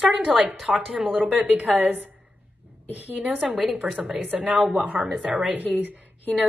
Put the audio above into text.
Starting to like talk to him a little bit because he knows I'm waiting for somebody. So now what harm is there, right? He knows.